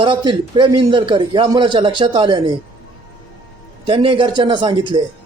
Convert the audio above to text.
घरातील प्रेम इंदलकर या मुलाच्या लक्षात आल्याने त्यांनी घरच्यांना सांगितले.